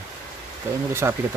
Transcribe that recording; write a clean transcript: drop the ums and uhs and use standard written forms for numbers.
Kayaknya udah sapi kita.